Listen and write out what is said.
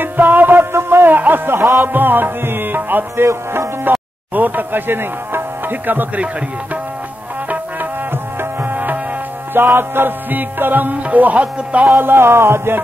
دعوت میں اصحاباں دی اتے خود۔ ہور تاں کشے نہیں، ہکا ٻکری کھڑی ہے۔ چا کرسی کرم او حق تعالیٰ، جیں۔